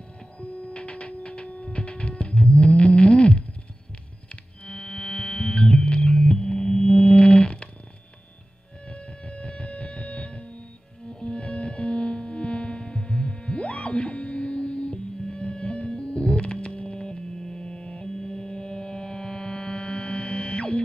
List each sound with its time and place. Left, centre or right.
0.4 s printer: left
1.2 s music: left
4.6 s music: left
8.9 s music: left